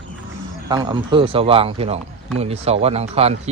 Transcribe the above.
ทางอำเภอสว่างพี่น้องมื้อนี้เสาร์วันอังคารที่